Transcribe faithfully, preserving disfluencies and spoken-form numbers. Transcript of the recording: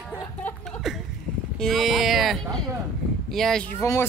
E... E a, vou mostrar.